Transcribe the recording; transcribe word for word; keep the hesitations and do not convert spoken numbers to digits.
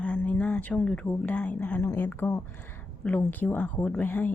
ในหน้าช่อง YouTube ได้นะคะ น้องแอดก็ ลง คิว อาร์ code ไว้ให้